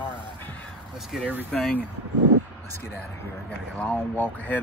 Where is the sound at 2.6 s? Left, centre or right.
Centre.